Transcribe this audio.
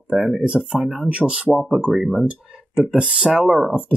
then is a financial swap agreement that the seller of the